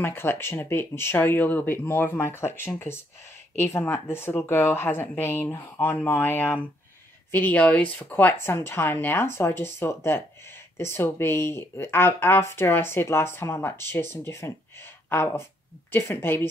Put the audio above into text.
My collection a bit and show you a little bit more of my collection, because even like this little girl hasn't been on my videos for quite some time now. So I just thought that this will be, after I said last time I'd like to share some different babies.